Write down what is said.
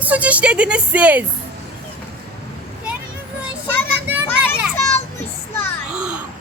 Suç işlediniz siz? Kırmızı ışıkta para çalmışlar.